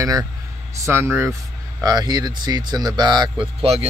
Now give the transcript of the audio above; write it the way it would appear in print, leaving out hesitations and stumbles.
Sunroof, heated seats in the back with plug-in.